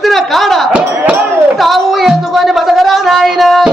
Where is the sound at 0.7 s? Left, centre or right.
Right.